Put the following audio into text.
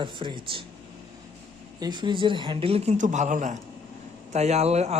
Fridge, এই ফ্রিজের handle কিন্তু ভালো না, তাই।